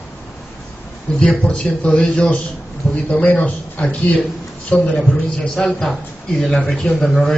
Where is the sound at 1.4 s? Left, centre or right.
Centre; by 4.9 s left.